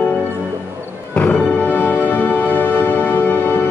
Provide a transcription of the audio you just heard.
(no speech)